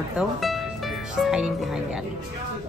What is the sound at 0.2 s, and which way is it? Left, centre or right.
Speech, centre.